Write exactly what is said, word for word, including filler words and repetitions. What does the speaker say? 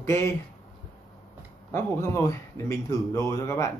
Ok, bóc hộp xong rồi, để mình thử đồ cho các bạn.